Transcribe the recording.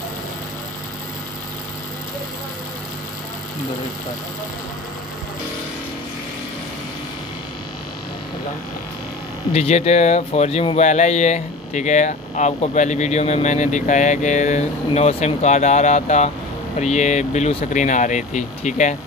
Digit 4G mobile है ये, ठीक है। आपको पहली वीडियो में मैंने दिखाया कि no SIM card आ रहा था और ये ब्लू स्क्रीन आ रही थी, ठीक है।